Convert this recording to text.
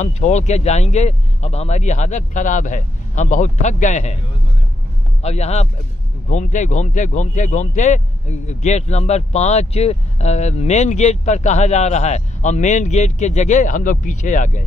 हम छोड़ के जाएंगे, अब हमारी हालत ख़राब है, हम बहुत थक गए हैं। अब यहाँ घूमते घूमते घूमते घूमते gate number 5 main gate पर कहा जा रहा है और मेन गेट के जगह हम लोग पीछे आ गए।